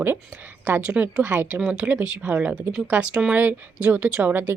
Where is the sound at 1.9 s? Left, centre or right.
Right.